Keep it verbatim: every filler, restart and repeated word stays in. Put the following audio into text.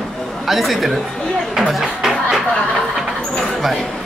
味ついてる？マジ。うまい。